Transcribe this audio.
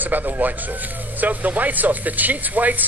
About the white sauce. So the white sauce, the Cheats white.